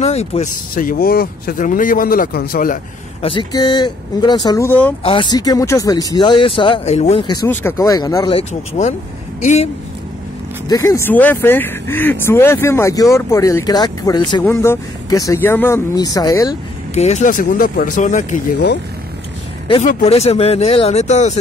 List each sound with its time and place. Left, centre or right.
0.0 s speech: left
3.3 s speech: centre
5.0 s speech: centre
10.7 s speech: centre
16.9 s speech: left
19.7 s speech: left